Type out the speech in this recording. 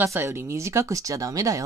さより短くしちゃダメだよ。